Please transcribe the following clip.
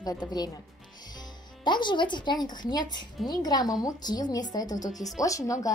в это время. Также в этих пряниках нет ни грамма муки, вместо этого тут есть очень много